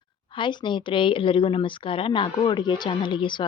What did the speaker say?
Hi ಸ್ನೇಹಿತರೆ, ಎಲ್ಲರಿಗೂ ನಮಸ್ಕಾರ. ನಾಗು ಅಡುಗೆ ಚಾನಲಿಗೆ ಸ್ವಾಗತ.